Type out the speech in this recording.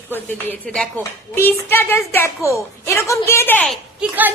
করতে দিয়েছে। দেখো পিসটা জাস্ট দেখো, এরকম কে দেয় কি?